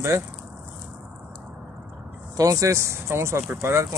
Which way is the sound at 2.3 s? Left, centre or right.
Right.